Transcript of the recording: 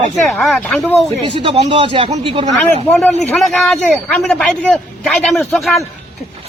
হ্যাঁ, ধান দেবো। সিপিসি তো বন্ধ আছে, এখন কি করবেন? আমি বন্ধ লিখানো আছে, আমি তো বাড়ি থেকে গাড়িটা আমি সকাল।